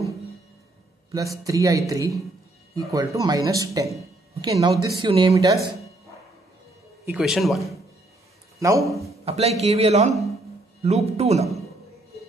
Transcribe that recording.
Plus 3I3 equal to minus 10. Okay, now this you name it as equation 1. Now apply KVL on loop 2 now.